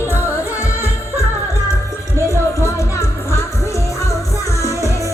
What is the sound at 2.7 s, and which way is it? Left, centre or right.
Music, left.